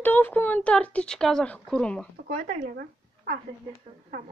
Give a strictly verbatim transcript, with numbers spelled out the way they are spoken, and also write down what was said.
Долу в коментарите, че казах Курума. А кой те гледа? Аз естествено, само.